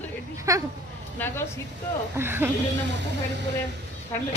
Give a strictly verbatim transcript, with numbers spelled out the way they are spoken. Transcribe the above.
না গো, শীত তো, এই জন্য মোটা শাড়ি পরে ঠান্ডা।